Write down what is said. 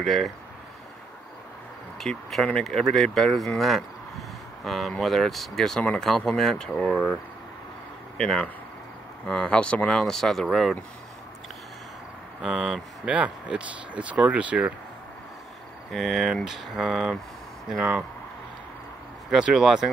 Day. Keep trying to make every day better than that. Whether it's give someone a compliment or, you know, help someone out on the side of the road. Yeah, it's gorgeous here. And, you know, go through a lot of things.